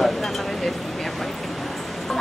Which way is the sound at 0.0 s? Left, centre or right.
Centre.